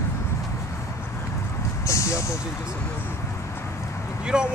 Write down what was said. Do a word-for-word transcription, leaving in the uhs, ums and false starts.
Tuck the elbows in just a little bit. You, you don't.